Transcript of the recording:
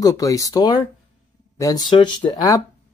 Google Play Store, then search the app.